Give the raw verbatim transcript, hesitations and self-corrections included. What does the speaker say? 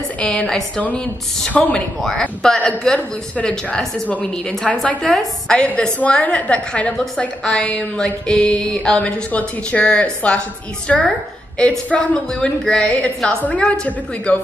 And I still need so many more. But a good loose fitted dress is what we need in times like this. I have this one that kind of looks like I'm like a elementary school teacher slash it's Easter. It's from Lou and Gray. It's not something I would typically go